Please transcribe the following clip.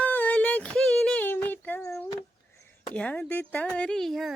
લખીને મિટાવું, યાદ તારી.